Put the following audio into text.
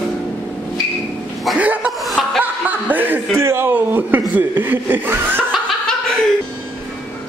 Dude, I will lose it.